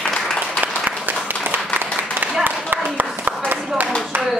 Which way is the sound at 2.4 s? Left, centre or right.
Right.